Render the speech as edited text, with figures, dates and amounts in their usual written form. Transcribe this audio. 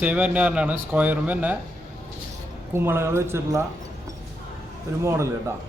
Same തന്നെ കാരണമാണ്. സ്ക്വയറും തന്നെ കുമളകൾ വെച്ചിട്ടുള്ള ഒരു മോഡൽ കേട്ടോ.